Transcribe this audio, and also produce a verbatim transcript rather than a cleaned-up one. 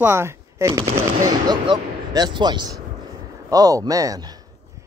Fly. Hey, uh, hey, oh, oh, that's twice. Oh, man.